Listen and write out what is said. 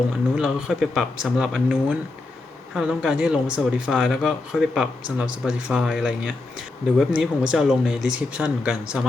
งอันนู้นเราก็ค่อยไปปรับสำหรับอันนู้น ถ้าเราต้องการที่จะลง Spotify แล้วก็ค่อยไปปรับสำหรับ Spotify อะไรเงี้ย เดี๋ยวเว็บนี้ผมก็จะลงใน description เหมือนกันสามารถ